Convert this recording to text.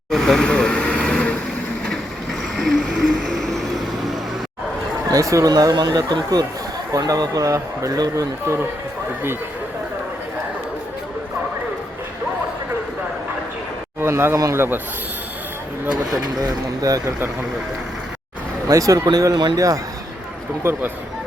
Bengaluru, Mysuru, Nagamangala, Tumakuru, Pandavapura, Bellur, Nittur, Gubbi. Nagamangala bus ಎಲ್ಲೋಗುತ್ತೆ ಮುಂದೆ ಮುಂದೆ ಹಾಕಿರ್ತಾರೆ, ನೋಡಬೇಕು. ಮೈಸೂರು, ಕುಣಿಗಲ್, ಮಂಡ್ಯ, ತುಮಕೂರು ಬಸ್.